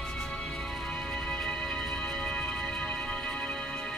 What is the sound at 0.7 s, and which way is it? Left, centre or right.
Music, centre.